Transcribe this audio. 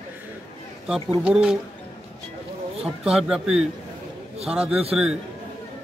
ତା ପୂର୍ବରୁ ସପ୍ତାହ ବ୍ୟାପୀ ସାରା ଦେଶରେ।